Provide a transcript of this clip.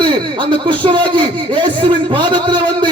அந்த குஷ்டரோகி இயேசுவின் பாதத்தில் வந்து.